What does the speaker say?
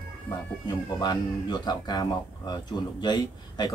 បាទពួកខ្ញុំក៏បានយកថវិកាមកជូនលោកយាយហើយ។